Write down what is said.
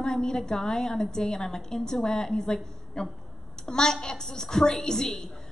I meet a guy on a date and I'm like into it, and he's like, you know, my ex is crazy.